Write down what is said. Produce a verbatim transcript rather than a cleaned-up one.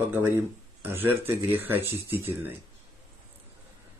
Поговорим о жертве греха очистительной.